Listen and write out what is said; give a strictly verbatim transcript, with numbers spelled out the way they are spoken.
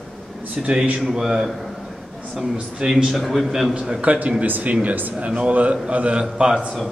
Situation where some strange equipment are cutting these fingers and all the other parts of.